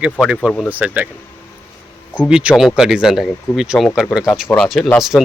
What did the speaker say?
44 পর্যন্ত সাইজ দেখেন, খুবই চমৎকার ডিজাইন দেখেন, খুবই চমৎকার করে কাজ করা আছে। লাস্ট।